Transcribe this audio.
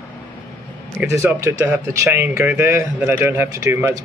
I just opted to have the chain go there, then I don't have to do much